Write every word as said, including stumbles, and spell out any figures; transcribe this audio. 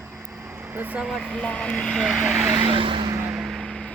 कसा वाटला हा निसर्गाचा ब्लॉग तुम्हाला?